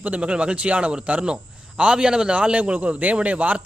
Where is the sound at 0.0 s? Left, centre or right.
Right.